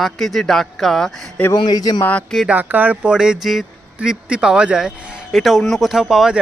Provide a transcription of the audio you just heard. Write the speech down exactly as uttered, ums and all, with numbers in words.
মাকে যে ডাকা এবং এই যে মাকে ডাকার পরে যে তৃপ্তি পাওয়া যায়, এটা অন্য কোথাও পাওয়া যায়?